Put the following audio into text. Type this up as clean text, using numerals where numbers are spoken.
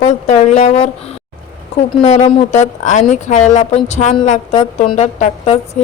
तळल्यावर खूप नरम होतात आणि खायला पण छान लागतात. तोंडात टाकताच हे.